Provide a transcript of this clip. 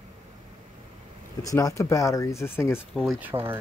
It's not the batteries. This thing is fully charged.